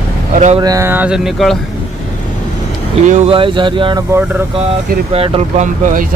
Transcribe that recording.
और अब रहे हैं यहाँ से निकल। ये गाइस हरियाणा बॉर्डर का आखिरी पेट्रोल पंप है भाई।